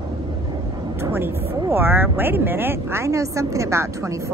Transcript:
24, wait a minute, I know something about 24.